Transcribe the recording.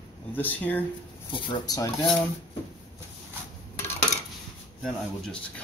Of this here, flip her upside down. Then I will just